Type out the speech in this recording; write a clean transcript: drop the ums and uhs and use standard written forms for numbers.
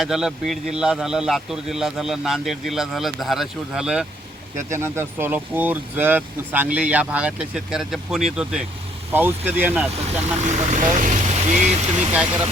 झालं, बीड जिल्हा झालं, लातूर जिल्हा झालं, नांदेड जिल्हा झालं, धाराशिव झालं, त्याच्यानंतर सोलापूर, जत, सांगली या भागातल्या शेतकऱ्याचे फोन येत होते, पाऊस कधी येणार? तर त्यांना मी म्हटलं की तुम्ही काय करा.